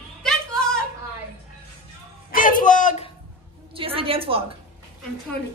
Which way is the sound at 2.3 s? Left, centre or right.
Left.